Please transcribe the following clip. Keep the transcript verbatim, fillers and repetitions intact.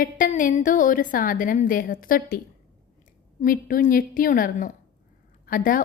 പെട്ടെന്നെന്തോ ഒരു സാധനം ദേഹത്തു തട്ടി. മിട്ടു ഞെട്ടിയുണർന്നു. അതാ.